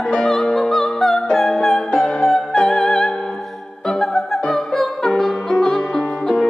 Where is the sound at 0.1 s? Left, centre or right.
Centre.